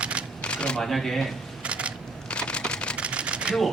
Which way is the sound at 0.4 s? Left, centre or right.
Left.